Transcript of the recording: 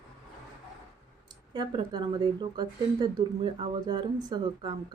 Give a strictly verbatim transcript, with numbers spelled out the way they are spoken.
या प्रकारामध्ये लोक अत्यंत दुर्मिळ अवजारांसह काम.